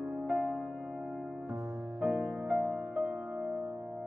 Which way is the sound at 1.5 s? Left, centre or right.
Right.